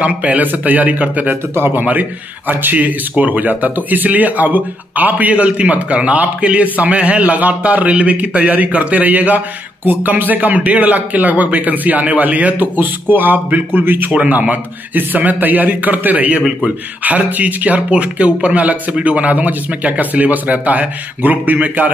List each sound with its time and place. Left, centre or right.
0.0 s speech: right
1.3 s speech: right
1.8 s speech: right
14.1 s speech: right